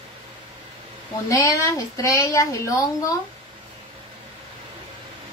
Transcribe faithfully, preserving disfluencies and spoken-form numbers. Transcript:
Monedas, estrellas, el hongo.